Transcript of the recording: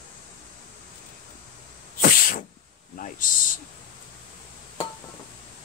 Nice.